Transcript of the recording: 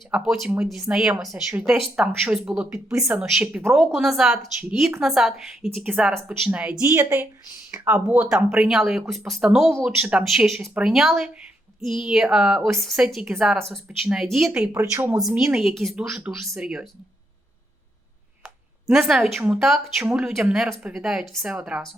А потім ми дізнаємося, що десь там щось було підписано ще півроку назад чи рік назад, і тільки зараз починає діяти, або там прийняли якусь постанову, чи там ще щось прийняли, і ось все тільки зараз ось починає діяти, і причому зміни якісь дуже-дуже серйозні. Не знаю, чому так, чому людям не розповідають все одразу.